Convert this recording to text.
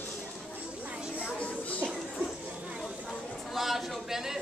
Telajo Bennett.